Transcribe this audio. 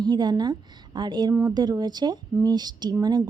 মিহিদানা, আর এর মধ্যে রয়েছে মিষ্টি, মানে।